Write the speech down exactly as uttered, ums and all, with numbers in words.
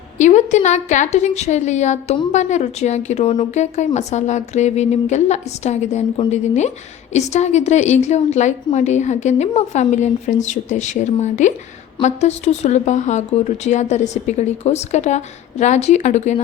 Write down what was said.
ಇವತ್ತಿನ ಕ್ಯಾಟರಿಂಗ್ ಶೈಲಿಯ ತುಂಬಾ ರುಚಿಯಾಗಿರೋ ನುಗ್ಗೆಕಾಯಿ ಮಸಾಲ ಗ್ರೇವಿ ನಿಮಗೆಲ್ಲ ಇಷ್ಟ ಆಗಿದೆ ಅಂದ್ಕೊಂಡಿದ್ದೀನಿ. ಇಷ್ಟ ಆಗಿದ್ದರೆ ಈಗಲೇ ಒಂದು ಲೈಕ್ ಮಾಡಿ, ಹಾಗೆ ನಿಮ್ಮ family and friends ಜೊತೆ ಶೇರ್ ಮಾಡಿ. ಮತ್ತಷ್ಟು ಸುಲಭ ಹಾಗೂ ರುಚಿಯಾದ ರೆಸಿಪಿಗಳಿಗೋಸ್ಕರ ರಾಜಿ ಅಡುಗೆನ.